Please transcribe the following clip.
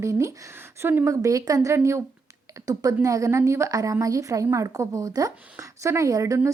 So ನಿಮಗೆ ಬೇಕಂದ್ರೆ ನೀವು ತುಪ್ಪದ್ನ್ಯಾಗನ ನೀವು ಆರಾಮಾಗಿ ಫ್ರೈ ಮಾಡ್ಕೋಬಹುದು. ಸೊ ನಾ ಎರಡನ್ನೂ.